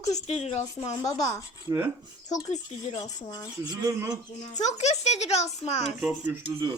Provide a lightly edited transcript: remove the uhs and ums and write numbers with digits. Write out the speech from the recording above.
Güçlüdür Osman baba. Ne? Çok güçlüdür Osman. Üzülür mü? Çok güçlüdür Osman. Ha, çok güçlüdür.